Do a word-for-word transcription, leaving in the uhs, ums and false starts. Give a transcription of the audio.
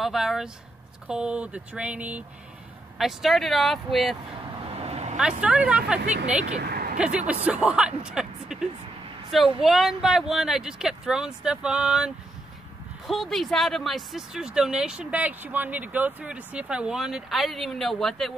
twelve hours. It's cold, it's rainy. I started off with, I started off, I think, naked because it was so hot in Texas. So one by one, I just kept throwing stuff on. Pulled these out of my sister's donation bag. She wanted me to go through to see if I wanted. I didn't even know what they were.